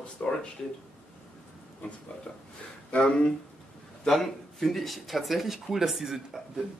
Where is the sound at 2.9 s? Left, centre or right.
Left.